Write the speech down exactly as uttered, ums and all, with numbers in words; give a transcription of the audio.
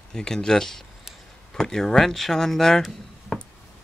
You can just put your wrench on there.